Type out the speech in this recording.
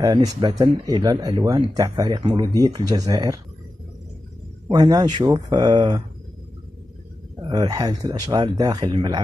نسبة إلى الألوان تاع فريق مولودية الجزائر. وهنا نشوف حالة الأشغال داخل الملعب.